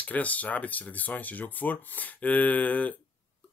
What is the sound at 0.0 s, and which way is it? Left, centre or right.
Speech, left.